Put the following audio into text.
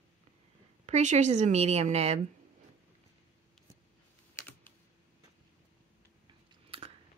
Pretty sure this is a medium nib.